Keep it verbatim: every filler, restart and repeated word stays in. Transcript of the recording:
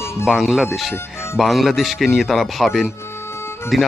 বাংলাদেশে। বাংলাদেশকে নিয়ে তারা ভাবেন। দিনা।